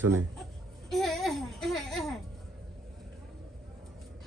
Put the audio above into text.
শুনে।